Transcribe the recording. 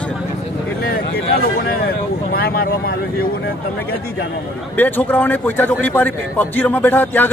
એટલે કેટલા લોકોને માર મારવામાં આવ્યો છે એવું ને તમને ક્યાંથી જાણવા મળ્યું? બે છોકરાઓને પોઈચા ચોકડી પર પબજી રમવા બેઠા ત્યાં.